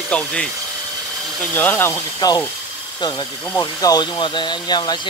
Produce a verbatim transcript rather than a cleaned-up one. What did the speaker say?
Cầu gì? Tôi nhớ là một cái cầu, tưởng là chỉ có một cái cầu nhưng mà đây anh em lái xe.